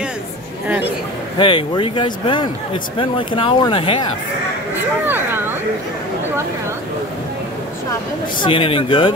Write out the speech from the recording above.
Hey, where you guys been? It's been like an hour and a half. We were around. We walked around. Shopping. See anything good?